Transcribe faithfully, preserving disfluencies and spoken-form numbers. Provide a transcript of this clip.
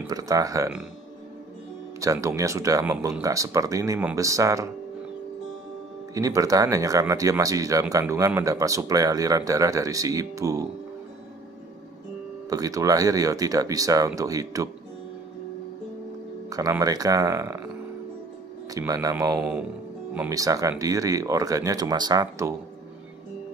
Bertahan. Jantungnya sudah membengkak seperti ini, membesar. Ini bertahan hanya karena dia masih di dalam kandungan mendapat suplai aliran darah dari si ibu. Begitu lahir ya tidak bisa untuk hidup. Karena mereka gimana mau memisahkan diri, organnya cuma satu.